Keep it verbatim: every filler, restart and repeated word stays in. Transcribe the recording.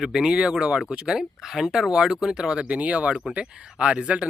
Benevia కూడా వాడుకోవచ్చు. కానీ హంటర్ వాడుకుని తర్వాత బెనీవియా వాడుకుంటే ఆ రిజల్ట్.